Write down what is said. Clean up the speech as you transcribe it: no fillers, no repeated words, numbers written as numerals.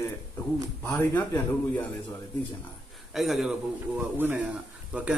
အခုဘာတွေများပြန်လုပ်လို့ရလဲဆိုတာလည်းသိချင်လာတယ်။အဲ့ခါကျတော့ဟိုဦးဝင်းနိုင်ကသူက